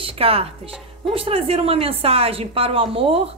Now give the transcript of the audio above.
Cartas. Vamos trazer uma mensagem para o amor.